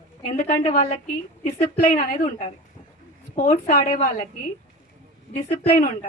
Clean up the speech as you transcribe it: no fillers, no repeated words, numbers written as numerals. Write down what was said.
ఎందుకంటే వాళ్ళకి డిసిప్లైన్ అనేది ఉంటుంది. స్పోర్ట్స్ ఆడే వాళ్ళకి డిసిప్లైన్ ఉంటుంది.